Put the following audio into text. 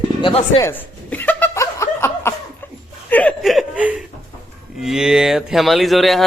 এটা চেচ। ইয়ে ধেমালি জোৰে।